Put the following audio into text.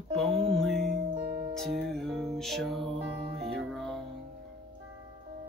Only to show you wrong.